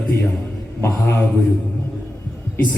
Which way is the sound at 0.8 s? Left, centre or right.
Left.